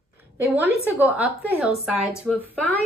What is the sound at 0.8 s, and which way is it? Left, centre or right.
Speech, centre.